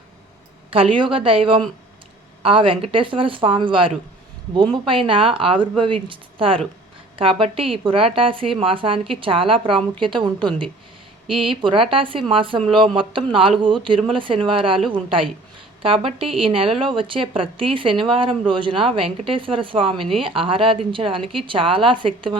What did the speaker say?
కలియుగ దైవం ఆ వెంకటేశ్వర స్వామివారు భూమిపైన ఆవిర్భవిస్తారు కాబట్టి ఈ పురట్టాసి మాసానికి చాలా ప్రాముఖ్యత ఉంటుంది. ఈ పురట్టాసి మాసంలో మొత్తం 4 తిరుమల శనివారాలు ఉంటాయి. కాబట్టి ఈ నెలలో వచ్చే ప్రతి శనివారం రోజున వెంకటేశ్వర స్వామిని ఆరాధించడానికి చాలా శక్తివంతం.